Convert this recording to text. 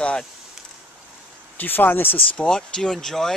Do you find this a sport? Do you enjoy